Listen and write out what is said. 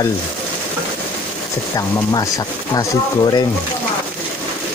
Sedang memasak nasi goreng.